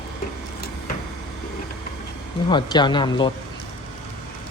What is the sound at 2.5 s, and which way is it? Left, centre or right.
Speech, centre.